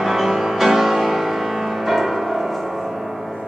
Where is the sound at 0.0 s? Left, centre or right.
Centre.